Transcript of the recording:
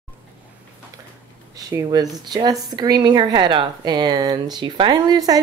She was just screaming her head off, and she finally decided